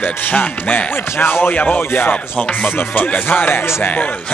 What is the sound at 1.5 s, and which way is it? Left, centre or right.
Speech, left.